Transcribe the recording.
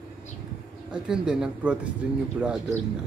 At yun din, nag-protest din yung brother niya.